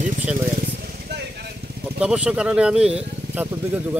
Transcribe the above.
Fail হয়ে গেছে। অত্যাবশ্যক কারণে আমি চতুর্দিকে যোগাযোগ।